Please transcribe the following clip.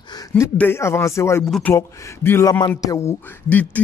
Nit day avancé, waaye bu du toog di lamantewu di.